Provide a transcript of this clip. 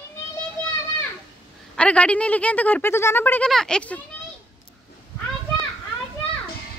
अरे गाड़ी नहीं लेके आए तो घर पे तो जाना पड़ेगा ना। एक।